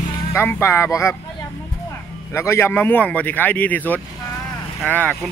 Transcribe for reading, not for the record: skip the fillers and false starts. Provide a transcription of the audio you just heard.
ตำป่าบ่ครับ ก็ยำมะม่วง แล้วก็ยำมะม่วงบ่ที่ขายดีที่สุด ค่ะ คุณ